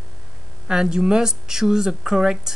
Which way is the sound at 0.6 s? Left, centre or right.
Centre.